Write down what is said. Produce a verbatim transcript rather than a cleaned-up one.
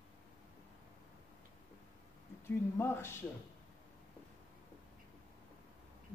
Est une marche.